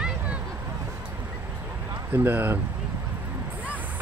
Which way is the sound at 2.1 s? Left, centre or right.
Right.